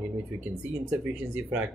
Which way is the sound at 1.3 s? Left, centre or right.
Right.